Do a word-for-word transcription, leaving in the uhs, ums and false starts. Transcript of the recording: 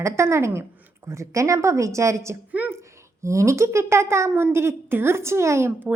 നടത്തം തുടങ്ങി. കുറുക്കനപ്പോൾ വിചാരിച്ചു, എനിക്ക് കിട്ടാത്ത ആ മുന്തിരി തീർച്ചയായും.